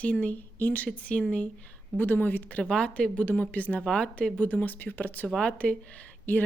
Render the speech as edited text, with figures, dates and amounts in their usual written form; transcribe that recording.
Цінний, інший цінний. Будемо відкривати, будемо пізнавати, будемо співпрацювати і.